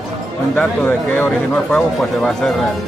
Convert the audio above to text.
Un dato de qué originó el fuego, pues se va a hacer.